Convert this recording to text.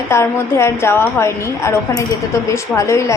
তার মধ্যে আর যাওয়া হয়নি। আর ওখানে যেতে তো বেশ ভালোই লাগে।